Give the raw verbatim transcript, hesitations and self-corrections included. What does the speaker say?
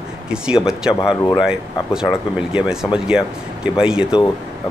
किसी का बच्चा बाहर रो रहा है, आपको सड़क पे मिल गया, मैं समझ गया कि भाई ये तो।